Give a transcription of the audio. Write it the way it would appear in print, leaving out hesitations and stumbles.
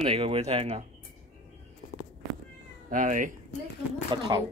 嚟佢會聽噶。睇下你個頭。